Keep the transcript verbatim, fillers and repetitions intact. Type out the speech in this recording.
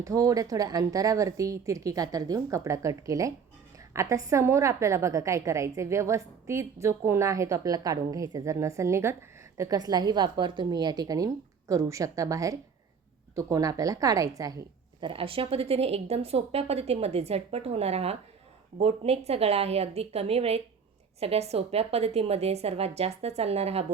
थोड्या थोड्या अंतरावरती तिरकी कातर देऊन कपडा कट केला आहे. आता समोर आपल्याला बघा काय करायचं आहे, व्यवस्थित जो कोना आहे तो आपल्याला काढून घ्यायचा. जर नसेल निघत तर कसलाही वापर तुम्ही या ठिकाणी करू शकता, बाहेर तो कोना आपल्याला काढायचा आहे. तर अशा पद्धतीने एकदम सोप्या पद्धतीमध्ये झटपट होणारा हा बोटनेकचा गळा आहे. अगदी कमी वेळेत सगळ्यात सोप्या पद्धतीमध्ये सर्वात जास्त चालणारा हा.